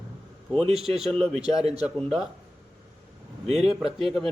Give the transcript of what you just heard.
Police స్టేషన్లో విచారించకుండా వేరే ప్రత్యేకమైన.